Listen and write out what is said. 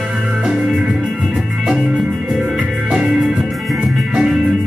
(no speech)